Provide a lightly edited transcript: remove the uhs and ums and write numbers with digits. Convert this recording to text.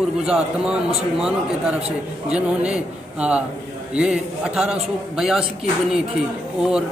गुजार तमाम मुसलमानों की तरफ से, जिन्होंने ये 1882 की बनी थी और।